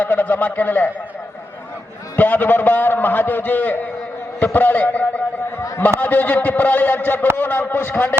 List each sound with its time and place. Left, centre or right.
0.0 s a man's voice: left
2.1 s a man's voice: left